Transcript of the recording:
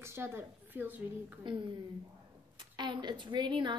Texture that feels really good. And it's really nice.